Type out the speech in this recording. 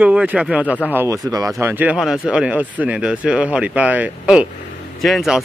各位亲爱的朋友，早上好，我是爸爸超人。今天的话呢是2024年的4月2号，礼拜二。今天早。